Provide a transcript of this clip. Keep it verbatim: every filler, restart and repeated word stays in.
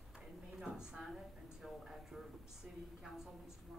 And me not sign it until after city council meets tomorrow.